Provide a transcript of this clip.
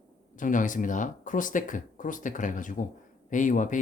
정정하겠습니다. Cross deck라 해가지고 bay와 bay.